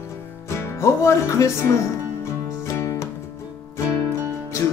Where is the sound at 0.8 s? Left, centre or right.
Left.